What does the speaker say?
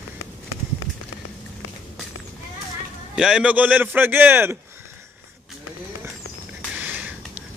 E aí, meu goleiro frangueiro?